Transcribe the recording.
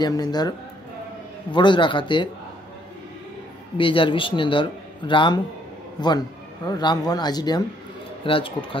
ડેમની અંદર વડોદરા ખાતે 2020ની અંદર રામવન આજી ડેમ રાજકોટ ખાતે.